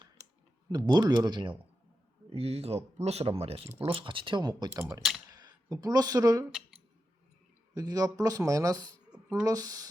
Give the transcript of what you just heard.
근데 뭐를 열어주냐고. 이거 플러스란 말이야. 지금 플러스 같이 태워 먹고 있단 말이야. 그럼 플러스를 여기가 플러스 마이너스 플러스.